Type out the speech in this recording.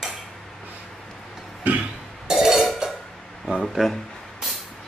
Rồi ok.